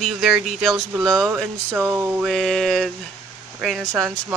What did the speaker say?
Leave their details below. And so with Renaissance.